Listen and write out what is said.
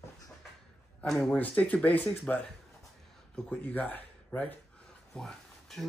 I mean, we're gonna stick to basics, but look what you got, right? 1, 2.